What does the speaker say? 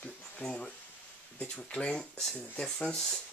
Clean it bit we clean, see the difference.